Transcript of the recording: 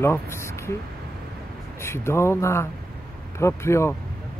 Lowski ci dona proprio